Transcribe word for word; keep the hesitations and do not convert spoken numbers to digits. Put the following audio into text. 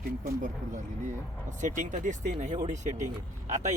Setting पण भरपूर झालेली आहे. सेटिंग तर दिसते ना, एवढी सेटिंग आहे आता.